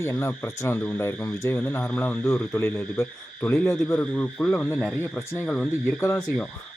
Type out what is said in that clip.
என்ன பிரச்சனை வந்து உண்டாயிருக்கும்? விஜய் வந்து நார்மலாக வந்து ஒரு தொழிலதிபர். தொழிலதிபர்களுக்குள்ளே வந்து நிறைய பிரச்சனைகள் வந்து இருக்க தான் செய்யும்.